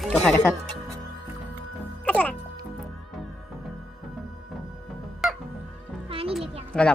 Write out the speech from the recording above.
चोखा के साथ।